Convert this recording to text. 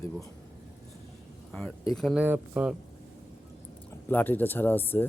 দেব। আর এখানে আপনার প্লাটিটা ছাড়া আছে।